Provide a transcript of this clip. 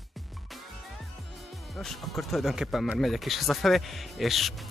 Nos, akkor tulajdonképpen már megyek is hazafelé, és